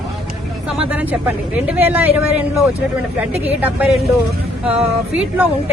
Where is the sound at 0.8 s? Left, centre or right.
Centre.